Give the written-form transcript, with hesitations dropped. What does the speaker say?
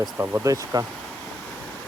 Чиста водичка.